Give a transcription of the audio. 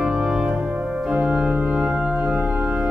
(no speech)